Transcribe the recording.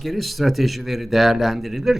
Askeri stratejileri değerlendirilir.